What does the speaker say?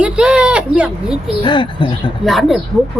เจ้เมี่ยงผีเจ หลานได้ปลุก